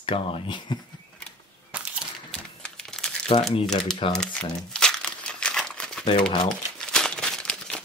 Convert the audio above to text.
Guy. But I need every card, so they all help.